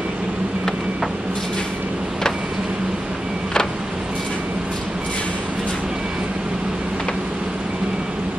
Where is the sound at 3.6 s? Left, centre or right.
Centre.